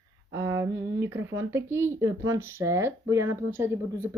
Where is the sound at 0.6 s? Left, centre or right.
Centre.